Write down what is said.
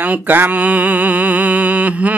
งกำ